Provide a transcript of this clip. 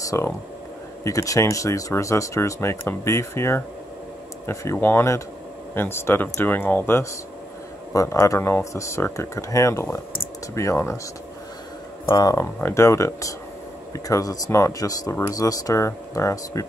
So you could change these resistors, make them beefier if you wanted, instead of doing all this. But I don't know if this circuit could handle it, to be honest. I doubt it, because it's not just the resistor, there has to be